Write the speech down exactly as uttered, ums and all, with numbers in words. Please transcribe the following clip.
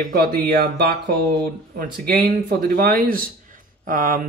You've got the uh, barcode once again for the device. Um,